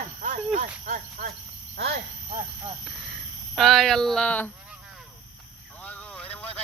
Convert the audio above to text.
আয় আল্লাহ।